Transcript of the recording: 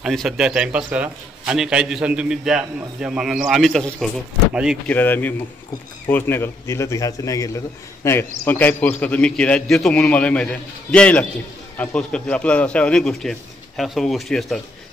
आणि सध्या टाईमपास करा आणि काही दिवसांनी तुम्ही द्या. म्हणजे मागा आम्ही तसंच करतो. माझी किराया मी खूप फोर्स नाही करत, दिलं तर घ्यायचं, नाही गेलं तर नाही. पण काही फोर्स करतो, मी किराया देतो म्हणून मला माहिती आहे, द्यायला लागते आणि फोर्स करते आपल्याला. अशा अनेक गोष्टी आहेत, ह्या सर्व गोष्टी असतात.